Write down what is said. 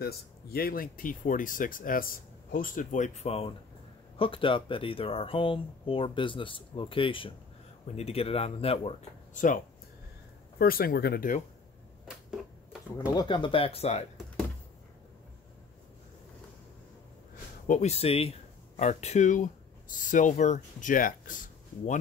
This Yealink T46S hosted VoIP phone hooked up at either our home or business location. We need to get it on the network. So, first thing we're going to do, we're going to look on the back side. What we see are two silver jacks, one